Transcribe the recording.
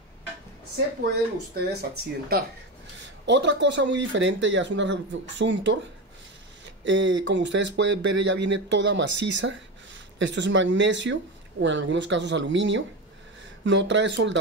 Se pueden ustedes accidentar. Otra cosa muy diferente ya es una Suntour. Como ustedes pueden ver, ella viene toda maciza. Esto es magnesio o en algunos casos aluminio. No trae soldadura.